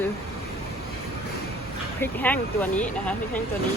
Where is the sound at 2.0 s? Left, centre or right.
Centre.